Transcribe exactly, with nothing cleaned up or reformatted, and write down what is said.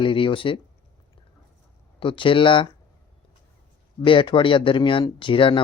રહ્યો છે. તો છેલ્લા બે અઠવાડિયા દરમિયાન જીરાના.